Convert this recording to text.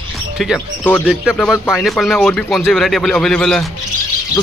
ठीक है। तो देखते हैं अपने पास पाइनएप्पल में और भी कौन सी वैरायटी अवेलेबल है। तो।